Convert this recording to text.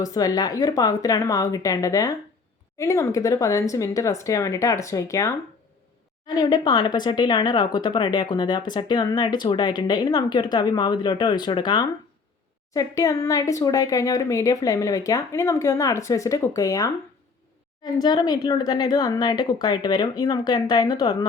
ലൂസുമല്ല. ഈ ഒരു പാകത്തിലാണ് മാവ് കിട്ടേണ്ടത്. ഇനി നമുക്കിതൊരു 15 മിനിറ്റ് റെസ്റ്റ് ചെയ്യാൻ വേണ്ടിയിട്ട് അടച്ചു വയ്ക്കാം. ഞാനിവിടെ പാലപ്പച്ചട്ടിയിലാണ് റവക്കുത്തപ്പം റെഡിയാക്കുന്നത്. അപ്പോൾ ചട്ടി നന്നായിട്ട് ചൂടായിട്ടുണ്ട്. ഇനി നമുക്കൊരു തവി മാവ് ഇതിലോട്ട് ഒഴിച്ചു കൊടുക്കാം. ചട്ടി നന്നായിട്ട് ചൂടായി കഴിഞ്ഞാൽ ഒരു മീഡിയം ഫ്ലെയിമിൽ വെക്കാം. ഇനി നമുക്കിതൊന്ന് അടച്ചു വെച്ചിട്ട് കുക്ക് ചെയ്യാം. 5-6 മിനിറ്റിനുള്ളിൽ തന്നെ ഇത് നന്നായിട്ട് കുക്കായിട്ട് വരും. ഇനി നമുക്ക് എന്തായെന്ന് തുറന്ന്